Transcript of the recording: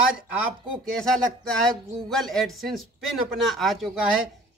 आज आपको कैसा लगता है Google AdSense pin अपना आ चुका है।